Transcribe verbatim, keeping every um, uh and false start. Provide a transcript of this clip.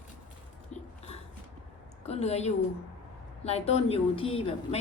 ก็เหลืออยู่ หลายต้นอยู่ที่แบบไม่